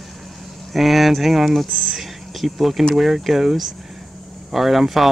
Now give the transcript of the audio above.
And hang on, let's keep looking to where it goes. All right, I'm following.